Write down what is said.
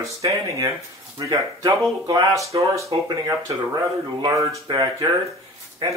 Standing in, we got double glass doors opening up to the rather large backyard and